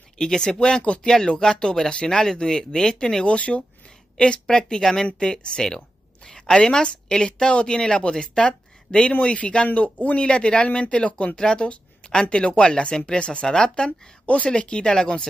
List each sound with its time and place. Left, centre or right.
0.2 s speech: centre
1.0 s speech: centre
3.3 s speech: left
4.2 s a woman's voice: left